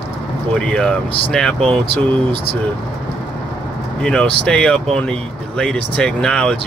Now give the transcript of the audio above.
For the Snap-on tools to, you know, stay up on the latest technology.